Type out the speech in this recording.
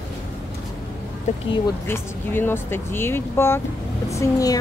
Такие вот 299 бат по цене.